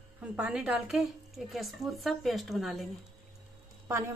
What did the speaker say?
हम पानी डाल के एक स्मूथ सा पेस्ट बना लेंगे। पानी।